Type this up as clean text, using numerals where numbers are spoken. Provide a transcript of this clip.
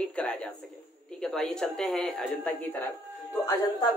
कराया जा सके। ठीक है, तो आइए चलते हैं अजंता की तरफ। तो अजंता।